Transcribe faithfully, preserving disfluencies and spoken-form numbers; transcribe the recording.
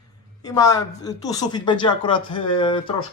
I ma, tu sufit będzie akurat e, troszkę.